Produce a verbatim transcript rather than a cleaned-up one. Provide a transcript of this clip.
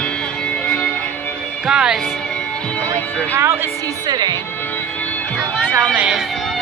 Guys, how is he sitting? Tell me.